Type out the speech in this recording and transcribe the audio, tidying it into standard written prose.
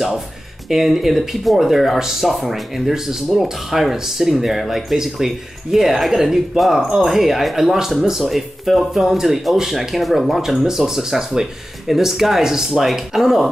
And the people are there are suffering, and there's this little tyrant sitting there, like basically, yeah, I got a nuke bomb. Oh, hey, I launched a missile. It fell into the ocean. I can't ever launch a missile successfully. And this guy is just like, I don't know.